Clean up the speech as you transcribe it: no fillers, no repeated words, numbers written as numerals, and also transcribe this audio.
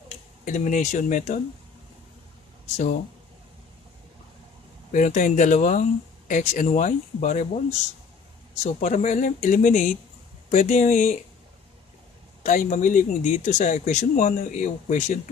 Elimination method. So, meron tayong dalawang x and y variables. So, para ma-eliminate, pwede tayo mamili kung dito sa equation 1 o equation 2.